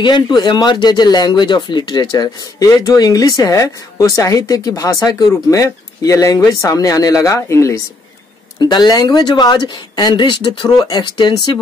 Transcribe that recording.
Began to emerge as a language of literature. ये जो English है वो साहित्य की भाषा के रूप में ये लैंग्वेज सामने आने लगा English. The language was enriched through extensive